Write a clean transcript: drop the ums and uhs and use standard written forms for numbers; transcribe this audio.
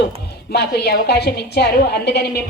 మాకు ఈ అవకాశం ఇచ్చారు. అందుకని మేము.